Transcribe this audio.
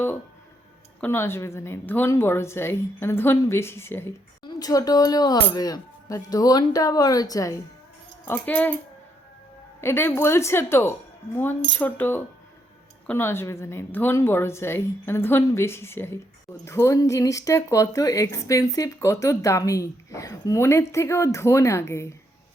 কোনো অসুবিধা নেই, ধন বড় চাই, মানে ধন বেশি চাই। ধন ছোট হলেও হবে, বাট ধনটা বড় চাই। ওকে, এটাই বলছে তো। মন ছোট কোনো অসুবিধা নেই, ধন বড় চাই, মানে ধন বেশি চাই। ধন জিনিসটা কত এক্সপেন্সিভ, কত দামি, মনের থেকেও ধন আগে।